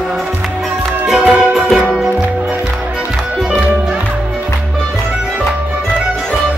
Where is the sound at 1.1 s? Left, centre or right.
Right.